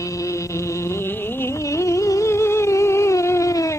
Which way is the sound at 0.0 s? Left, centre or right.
Left.